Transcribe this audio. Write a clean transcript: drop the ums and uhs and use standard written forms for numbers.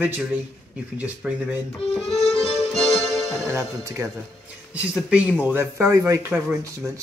Individually, you can just bring them in and add them together. This is the Behmor. They're very, very clever instruments.